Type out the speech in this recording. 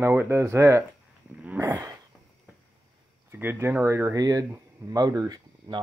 Know it does that. It's a good generator head. Motor's not.